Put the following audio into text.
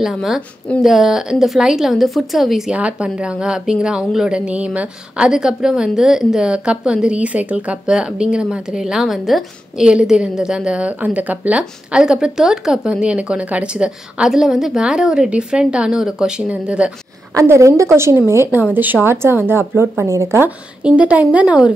இல்லாமல் இந்த ஃப்ளைட்டில் வந்து ஃபுட் சர்வீஸ் யார் பண்ணுறாங்க அப்படிங்கிற அவங்களோட நேமு, அதுக்கப்புறம் வந்து இந்த கப் வந்து ரீசைக்கிள் கப்பு அப்படிங்கிற மாதிரிலாம் வந்து எழுதியிருந்தது அந்த கப்பில். அதுக்கப்புறம் தேர்ட் கப் வந்து எனக்கு ஒன்று கிடச்சிது. அதில் வந்து வேறு ஒரு டிஃப்ரெண்ட்டான ஒரு கொஷின் இருந்தது. அந்த ரெண்டு கொஷினுமே நான் வந்து ஷார்ட்ஸாக வந்து அப்லோட் பண்ணியிருக்கேன். இந்த டைம் தான் நான் ஒரு